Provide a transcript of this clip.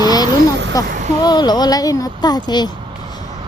Lúc nó có lỗ lấy nó ta thì.